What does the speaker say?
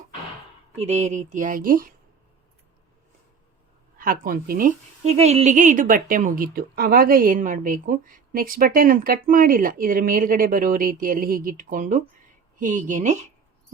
ಇದೇ ರೀತಿಯಾಗಿ ಹಾಕ್ಕೊತೀನಿ. ಈಗ ಇಲ್ಲಿಗೆ ಇದು ಬಟ್ಟೆ ಮುಗೀತು. ಆವಾಗ ಏನು ಮಾಡಬೇಕು? ನೆಕ್ಸ್ಟ್ ಬಟ್ಟೆ ನಾನು ಕಟ್ ಮಾಡಿಲ್ಲ. ಇದರ ಮೇಲ್ಗಡೆ ಬರೋ ರೀತಿಯಲ್ಲಿ ಹೀಗಿಟ್ಕೊಂಡು ಹೀಗೇನೆ.